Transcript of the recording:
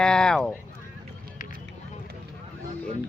ว เห็น